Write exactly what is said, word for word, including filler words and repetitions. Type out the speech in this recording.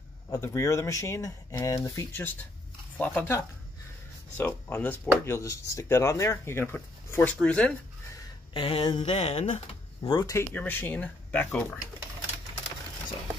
of the rear of the machine, and the feet just flop on top. So on this board, you'll just stick that on there. You're gonna put four screws in, and then rotate your machine back over. So.